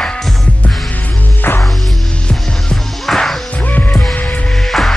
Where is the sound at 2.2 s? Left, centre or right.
Centre.